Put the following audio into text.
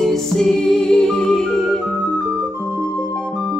See.